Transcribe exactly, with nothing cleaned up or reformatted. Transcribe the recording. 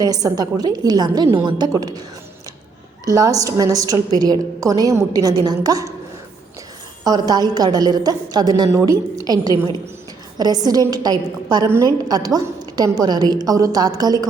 S ಅಂತ ಕೊಡ್ರಿ, ಇಲ್ಲಾಂದರೆ ನೋ ಅಂತ ಕೊಡ್ರಿ. Last menstrual period, ಕೊನೆಯ ಮುಟ್ಟಿನ ದಿನಾಂಕ ಅವರ ತಾಯಿ ಕಾರ್ಡಲ್ಲಿರುತ್ತೆ, ಅದನ್ನು ನೋಡಿ ಎಂಟ್ರಿ ಮಾಡಿ. Resident type permanent ಅಥವಾ ಟೆಂಪೊರರಿ, ಅವರು ತಾತ್ಕಾಲಿಕ.